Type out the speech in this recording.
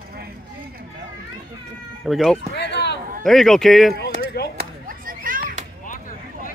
Here we go. There you go, Caden. There we go.